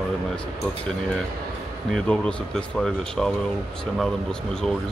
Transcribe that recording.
Vanredna je situacija, nije dobro da se te stvari dešavaju, ali se nadam da smo iz ovog.